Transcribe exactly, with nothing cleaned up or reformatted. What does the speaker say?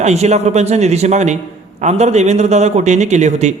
ऐंशी लाख रुपयांच्या निधीची मागणी आमदार देवेंद्रदादा कोठे यांनी केली होती.